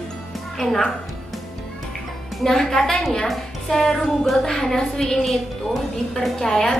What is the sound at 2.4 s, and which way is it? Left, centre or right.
Speech, centre.